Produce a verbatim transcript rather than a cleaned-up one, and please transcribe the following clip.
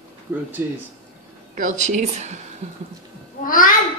Grilled cheese. Grilled cheese. One.